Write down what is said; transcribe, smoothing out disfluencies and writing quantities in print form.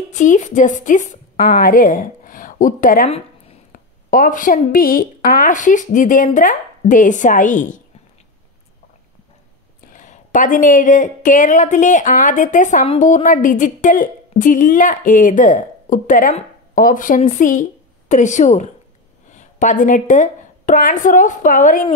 Chief justice ആര്? ഉത്തരം option B Ashish Jitendra Desai. 17. കേരളത്തിലെ ആദ്യത്തെ സമ്പൂർണ്ണ ഡിജിറ്റൽ ജില്ല ഏത്? ഉത്തരം option C Thrissur. 18. Transfer of power in